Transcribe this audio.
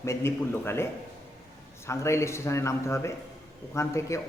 মেদিনীপুর লোকালে সাঁকরাইল স্টেশনে নামতে হবে। ওখান থেকে।